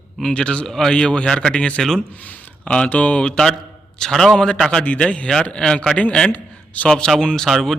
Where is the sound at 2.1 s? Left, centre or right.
Left.